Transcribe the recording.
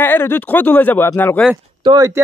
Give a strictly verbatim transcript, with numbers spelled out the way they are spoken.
এই ৰ'দত ক'ত ওলাই যাব আপোনালোকে? তো এতিয়া।